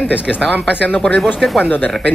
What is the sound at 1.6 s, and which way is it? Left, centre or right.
Speech, left.